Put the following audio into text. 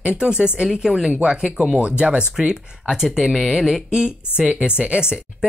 Entonces elige un lenguaje como JavaScript, HTML y CSS.